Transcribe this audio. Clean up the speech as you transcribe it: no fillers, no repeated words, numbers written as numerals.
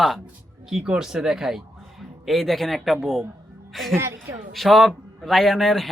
কি করছে দেখাই। এই দেখেন একটা বোম, সব রায়ানের।